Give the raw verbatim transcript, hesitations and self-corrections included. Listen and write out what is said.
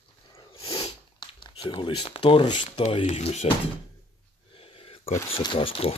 Se olisi torstai, ihmiset. Katsotaan kohta.